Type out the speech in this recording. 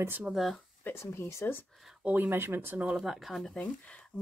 With some other bits and pieces, all your measurements and all of that kind of thing.